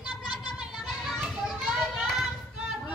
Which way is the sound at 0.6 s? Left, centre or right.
Centre.